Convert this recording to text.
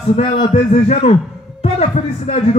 Nela, desejando toda a felicidade do